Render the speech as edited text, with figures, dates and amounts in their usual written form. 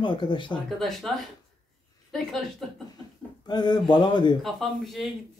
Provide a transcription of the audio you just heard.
Arkadaşlar. Arkadaşlar. Ne karıştırdım. Ben dedim bana mı diyor. Kafam bir şeye gitti.